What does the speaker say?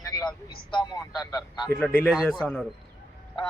ఇస్తాము అంటున్నారు. ఇట్లా డిలే చేస్తా ఉన్నారు.